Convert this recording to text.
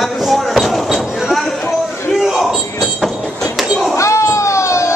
Out of the corner. Get him out of the corner.